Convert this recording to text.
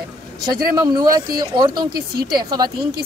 शजर ममनुआ की औरतों की सीटें, ख़वातीन की।